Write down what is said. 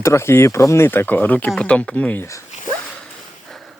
Трохи її промни тако, руки потім помиєш.